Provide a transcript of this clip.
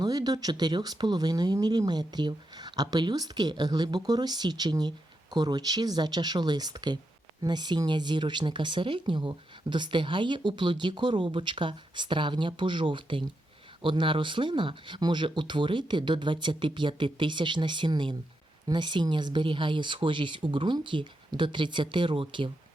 До 4,5 мм, а пелюстки глибоко розсічені, коротші за чашолистки. Насіння зірочника середнього достигає у плоді коробочка з травня по жовтень. Одна рослина може утворити до 25 тисяч насінин. Насіння зберігає схожість у ґрунті до 30 років.